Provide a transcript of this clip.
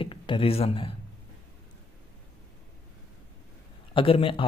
एक टेररिज्म है। अगर मैं